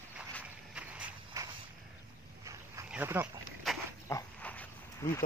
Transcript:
เห็นแล้วพี่น้อง เอา ลุยต่อ